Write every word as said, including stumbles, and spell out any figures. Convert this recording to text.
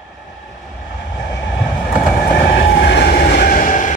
(no speech)